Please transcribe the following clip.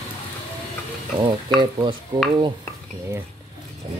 Oke bosku, nih.